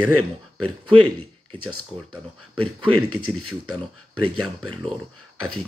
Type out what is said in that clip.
Pregheremo per quelli che ci ascoltano, per quelli che ci rifiutano, preghiamo per loro affinché